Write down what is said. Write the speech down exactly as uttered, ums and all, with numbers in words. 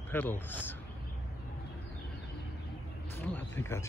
Petals. Well, I think that's